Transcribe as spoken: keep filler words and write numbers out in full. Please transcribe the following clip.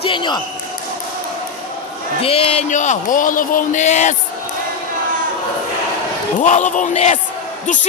Деньо! Деньо, голову вниз! Голову вниз! Души!